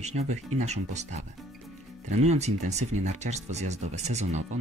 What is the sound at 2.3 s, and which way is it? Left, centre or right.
Speech, centre.